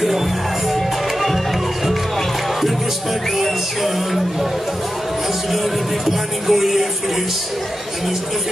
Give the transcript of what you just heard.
Big respect, guys. As you know, we've been planning all year for this, and there's nothing.